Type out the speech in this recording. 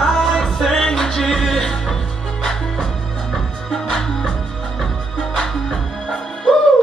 Vai sentir.